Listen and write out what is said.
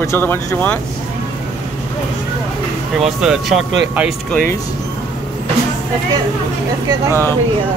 Which other one did you want? He wants the chocolate iced glaze. Let's get like the video.